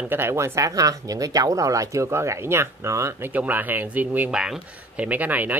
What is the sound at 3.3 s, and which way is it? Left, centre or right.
Speech, right.